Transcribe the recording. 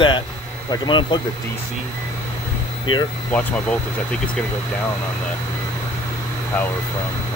That, like, I'm gonna unplug the DC here. Watch my voltage. I think it's gonna go down on the power from.